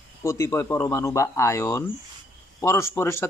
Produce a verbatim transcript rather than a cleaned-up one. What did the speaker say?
কতিপয় পরমাণু বা আয়ন পরস্পরের সাথে।